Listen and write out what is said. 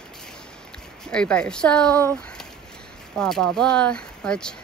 Are you by yourself? Blah, blah, blah. Which